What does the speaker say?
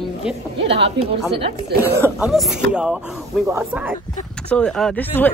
Yeah, the hot people to sit next to. I'm gonna see y'all when we go outside. So this is what.